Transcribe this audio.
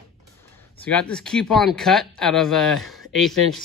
So I got this coupon cut out of a 1/8 inch